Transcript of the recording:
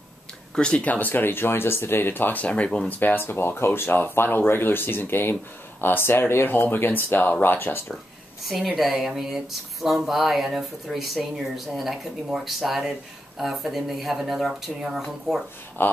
Christy Thomaskutty joins us today to talk to Emory women's basketball coach. Final regular season game Saturday at home against Rochester. Senior day, I mean, it's flown by, I know, for three seniors, and I couldn't be more excited for them to have another opportunity on our home court.